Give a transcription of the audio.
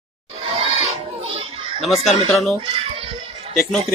नमस्कार मित्रांनो, टेक्नो.